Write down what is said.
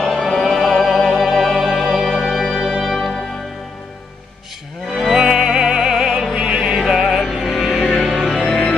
Shall we then yield?